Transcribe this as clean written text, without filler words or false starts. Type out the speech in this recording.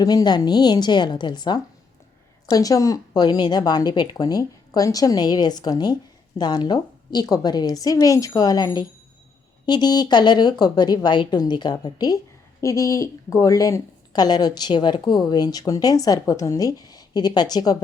తురిమిన దాన్ని ఏం చేయాలో తెలుసా? కొంచెం పొయ్యి మీద బాండి పెట్టుకొని కొంచెం నెయ్యి వేసుకొని దానిలో ఈ కొబ్బరి వేసి వేయించుకోవాలండి. ఇది కలరు కొబ్బరి వైట్ ఉంది కాబట్టి ఇది గోల్డెన్ కలర్ వచ్చే వరకు వేయించుకుంటే సరిపోతుంది. ఇది పచ్చి కొబ్బరి.